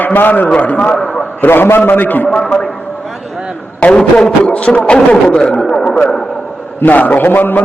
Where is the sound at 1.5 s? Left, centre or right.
Left.